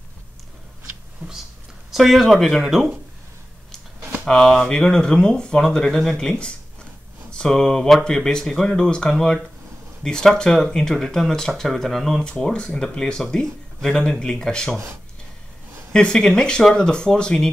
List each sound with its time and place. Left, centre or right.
1.9 s speech: centre
4.3 s speech: centre
15.9 s speech: centre